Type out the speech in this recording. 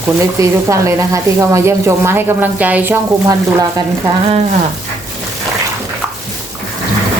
คุณ FC ทุกท่านเลยนะคะ ที่เข้ามาเยี่ยมชมมาให้กำลังใจช่องคุมพันตุลากันค่ะ